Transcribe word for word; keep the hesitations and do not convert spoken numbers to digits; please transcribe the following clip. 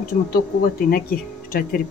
Ćemo to kuvati nekih četiri.